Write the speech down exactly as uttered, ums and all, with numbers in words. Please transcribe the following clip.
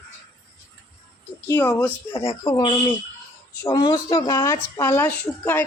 তো কী অবস্থা দেখো, গরমে সমস্ত গাছপালা শুকায়।